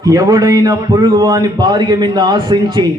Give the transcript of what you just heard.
ఎవడైనా పొరుగువాని భార్య మీద ఆశించి.